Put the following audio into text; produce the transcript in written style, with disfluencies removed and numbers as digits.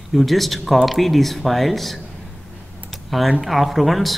You just copy these files, and after once